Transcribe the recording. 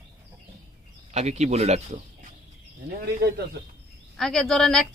আগে কি বলে ডাকতো? আগে ধরেন এক।